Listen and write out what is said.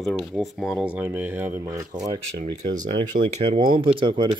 Other wolf models I may have in my collection, because actually Cadwallon puts out quite a